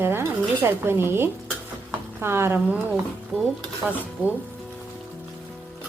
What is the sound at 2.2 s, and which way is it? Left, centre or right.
Speech, right.